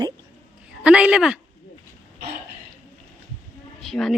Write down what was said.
ಅಣ್ಣ, ಇಲ್ಲೇ ಬಾ. ಶಿವಾನಿ.